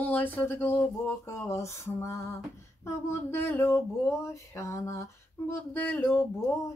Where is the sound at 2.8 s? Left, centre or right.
Left.